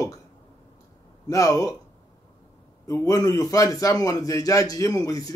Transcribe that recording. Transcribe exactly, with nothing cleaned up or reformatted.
Now, when you find someone, they judge him ngo he.